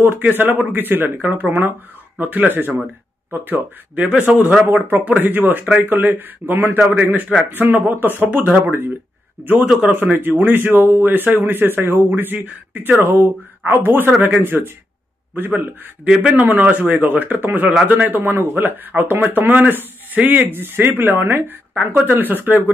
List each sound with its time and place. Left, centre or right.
0.0 s speech: right
9.7 s speech: centre
9.9 s speech: right
13.0 s speech: right
16.1 s speech: centre
16.3 s speech: right